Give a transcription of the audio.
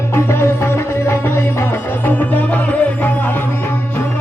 जिजाऊ सावित्री रमाई माता तुमच्या मागे.